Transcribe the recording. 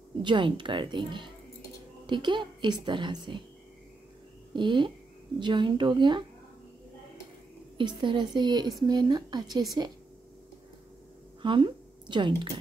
Joint कर देंगे। ठीक है, इस तरह से ये जॉइंट हो गया। इस तरह से ये इसमें ना अच्छे से हम जॉइंट कर।